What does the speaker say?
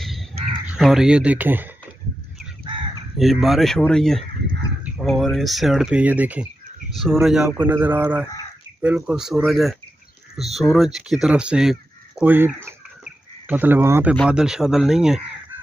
और ये देखें, ये बारिश हो रही है और इस साइड पे ये देखें सूरज आपको नज़र आ रहा है, बिल्कुल सूरज है। सूरज की तरफ से कोई मतलब वहाँ पे बादल शादल नहीं है।